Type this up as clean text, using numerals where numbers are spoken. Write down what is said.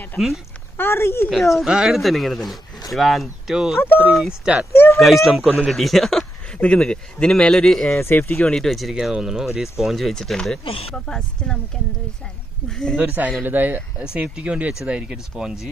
അറിയില്ല. അങ്ങനെ തന്നെ, ഇങ്ങനെ തന്നെ. 1 2 3 start. Guys, നമുക്കൊന്നും കിട്ടിയില്ല. നിക്ക് നിക്ക്, ഇതിന് മേലെ ഒരു സേഫ്റ്റിക്ക് വേണ്ടിയിട്ട് വെച്ചിരിക്കാൻ തോന്നുന്നു. ഒരു സ്പോഞ്ച് വെച്ചിട്ടുണ്ട്. അപ്പൊ ഫസ്റ്റ് നമുക്ക് എന്തോ ഒരു സാധനം, എന്തോ ഒരു സാധനം ഇതാ സേഫ്റ്റിക്ക് വേണ്ടി വെച്ചതായിരിക്കും ഒരു സ്പോഞ്ച്.